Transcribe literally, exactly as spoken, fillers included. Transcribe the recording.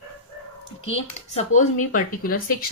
की सपोज मी particular section.